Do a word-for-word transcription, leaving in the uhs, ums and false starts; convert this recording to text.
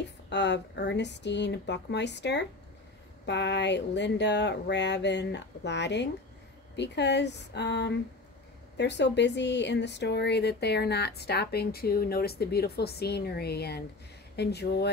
Of Ernestine Buckmeister by Linda Ravin Lodding, because um, they're so busy in the story that they are not stopping to notice the beautiful scenery and enjoy.